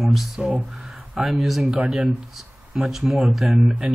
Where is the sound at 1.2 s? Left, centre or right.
Centre.